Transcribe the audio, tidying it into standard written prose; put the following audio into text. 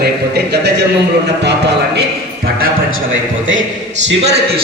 అయిపోతే గత జన్మంలో ఉన్న పాపాలన్నీ పటాపంచలైపోతే చివరి.